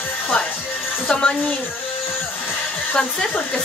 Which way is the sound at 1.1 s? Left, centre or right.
Left.